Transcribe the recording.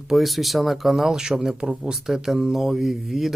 Підписуйся на канал, щоб не пропустити нові відео.